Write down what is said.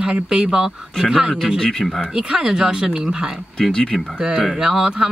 还是背包，全都是顶级品牌，一看就知道是名牌，顶级品牌。对，然后他们。